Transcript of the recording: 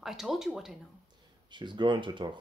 I told you what I know. She's going to talk.